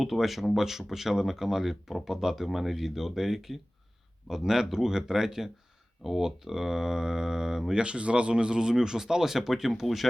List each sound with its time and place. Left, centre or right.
0.0 s speech: centre
7.7 s speech: right
8.7 s speech: centre